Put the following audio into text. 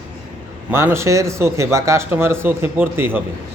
মানুষের চোখে বা কাস্টমারের চোখে পড়তেই হবে।